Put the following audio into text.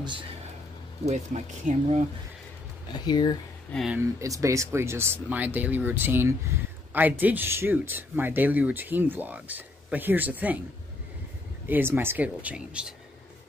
With my camera here, and it's basically just my daily routine. I did shoot my daily routine vlogs, but here's the thing, is my schedule changed.